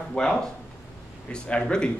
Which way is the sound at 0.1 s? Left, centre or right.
Centre.